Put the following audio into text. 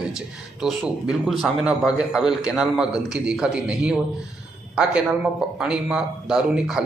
છે, તો શું બિલકુલ સામેના ભાગે આવેલ કેનાલમાં ગંદકી દેખાતી નહીં હોય? આ કેનાલમાં પાણીમાં દારૂની ખાલી.